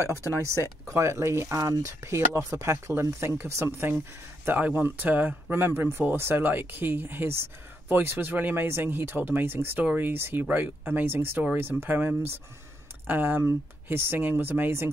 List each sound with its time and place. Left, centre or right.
0.0 s speech: right
4.6 s speech: right